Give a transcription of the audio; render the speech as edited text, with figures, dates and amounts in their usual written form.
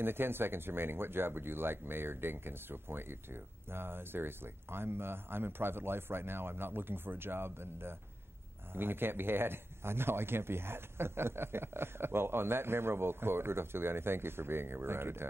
In the 10 seconds remaining, what job would you like Mayor Dinkins to appoint you to? Seriously. I'm in private life right now. I'm not looking for a job, and You mean you can't be had? I know I can't be had. Well, on that memorable quote, Rudolph Giuliani, thank you for being here. We're out of time.